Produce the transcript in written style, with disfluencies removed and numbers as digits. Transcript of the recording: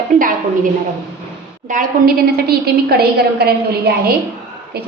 आपण डाळ फोडणी देणार आहोत. डाळ फोडणी देण्यासाठी इथे मी कढई गरम करायला ठेवलेली आहे.